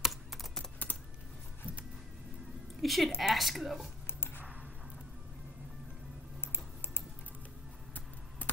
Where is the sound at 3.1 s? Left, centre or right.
Centre.